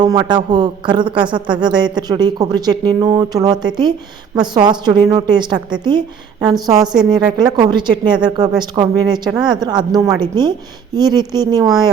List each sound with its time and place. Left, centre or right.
0.0 s speech: centre
6.8 s a woman's voice: centre
7.1 s speech: centre